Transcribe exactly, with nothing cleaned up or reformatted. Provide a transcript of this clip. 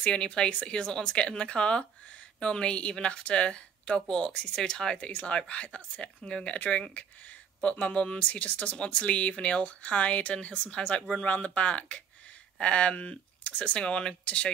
It's the only place that he doesn't want to get in the car. Normally, even after dog walks, he's so tired that he's like, right, that's it, I can go and get a drink. But my mum's, he just doesn't want to leave, and he'll hide, and he'll sometimes like run round the back. Um, so it's something I wanted to show